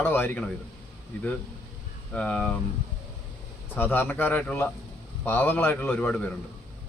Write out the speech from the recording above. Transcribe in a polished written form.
പാഠമായിരിക്കണം ഇത്. ഇത് സാധാരണക്കാരായിട്ടുള്ള പാവങ്ങളായിട്ടുള്ള ഒരുപാട് പേരുണ്ട്.